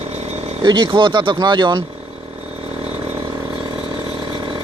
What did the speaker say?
Ügyik voltatok nagyon.